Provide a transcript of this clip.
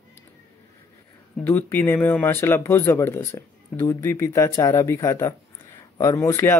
दूध पीने में वो माशाल्लाह बहुत ज़बरदस्त है, दूध भी पीता, चारा भी खाता। और मोस्टली।